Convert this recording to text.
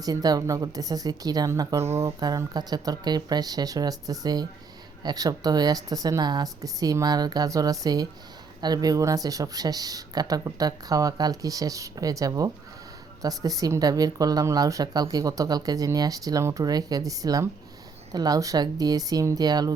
চিন্তা ভাবনা করতেছি আজকে কী রান্না করব, কারণ কাঁচা তরকারি প্রায় শেষ হয়ে আসতেছে, এক সপ্তাহ হয়ে আসতেছে না। আজকে সিম আর গাজর আছে আর বেগুন আছে, সব শেষ, কাটা কুটা খাওয়া কালকে শেষ হয়ে যাব। তো আজকে সিমটা বের করলাম, লাউ শাক গতকালকে যে নিয়ে আসছিলাম উঠু রেখে দিছিলাম। তো লাউ শাক দিয়ে সিম দিয়ে আলু।